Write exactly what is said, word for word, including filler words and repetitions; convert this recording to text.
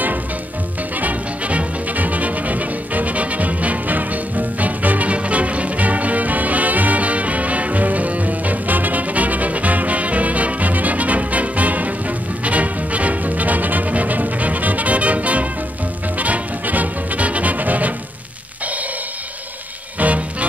(no speech)